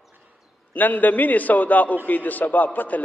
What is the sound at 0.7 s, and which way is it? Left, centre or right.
A man's voice, left.